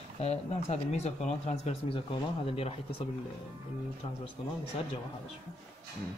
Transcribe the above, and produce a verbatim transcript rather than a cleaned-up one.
آه نفس هذا ال mesocolon، transverse mesocolon، هذا اللي راح يتصل بال transverse colon اللي صار جوا هذا، شوف.